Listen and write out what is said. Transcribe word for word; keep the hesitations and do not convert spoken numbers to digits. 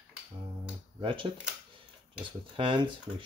uh, ratchet, just with hands. Make